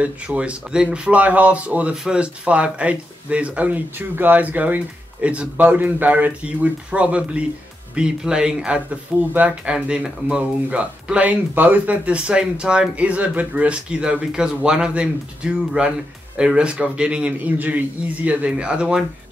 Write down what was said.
Choice. Then fly halves or the first 5'8", there's only two guys going. It's Beauden Barrett. He would probably be playing at the fullback, and then Mo'unga. Playing both at the same time is a bit risky though, because one of them do run a risk of getting an injury easier than the other one.